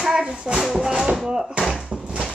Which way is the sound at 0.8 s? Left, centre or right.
Centre.